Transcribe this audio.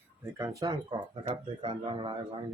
ในการสร้างกรอบนะครับ โดยการวางลายวาง